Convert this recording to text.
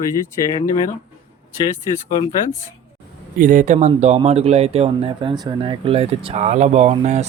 Visit చేయండి, మీరు చేసి తీసుకోండి ఫ్రెండ్స్. ఇదైతే మన దోమడుగులో అయితే ఉన్నాయి ఫ్రెండ్స్. వినాయకులు అయితే చాలా బాగున్నాయి.